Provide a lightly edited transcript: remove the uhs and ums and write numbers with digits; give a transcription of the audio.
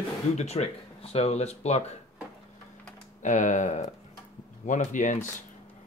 Do the trick. So let's plug one of the ends.